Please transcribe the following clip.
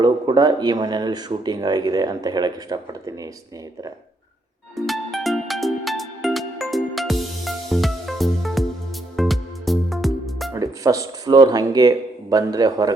ಕೂಡ ಈ ಮನೆಯಲ್ಲಿ ಶೂಟಿಂಗ್ ಆಗಿದೆ ಅಂತ ಹೇಳೋಕ್ಕೆ ಇಷ್ಟಪಡ್ತೀನಿ ಸ್ನೇಹಿತರೆ. ನೋಡಿ, ಫಸ್ಟ್ ಫ್ಲೋರ್ ಹಾಗೆ ಬಂದರೆ ಹೊರಗಡೆ.